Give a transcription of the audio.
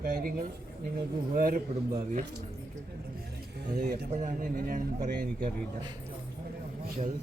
കാര്യങ്ങൾ നിങ്ങൾക്ക് ഉപകാരപ്പെടും ഭാവിയിൽ. അത് എപ്പോഴാണ് എങ്ങനെയാണെന്ന് പറയാൻ എനിക്കറിയില്ല. പക്ഷെ അത്.